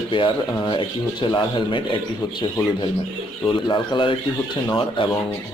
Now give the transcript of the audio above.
Pair, একটি হচ্ছে লাল helmet, একটি হচ্ছে হলুদ হেলমেট। তো লাল কালার একটি হচ্ছে নর এবং